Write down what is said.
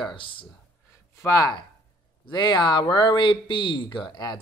Five. They are very big and